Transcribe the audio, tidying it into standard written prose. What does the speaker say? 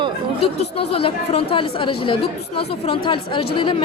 Ductus nasofrontalis aracılığıyla, ductus nasofrontalis aracılığıyla.